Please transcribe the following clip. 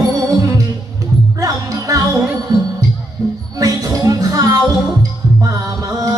รำเนา ในชุมเขา ป่าไม้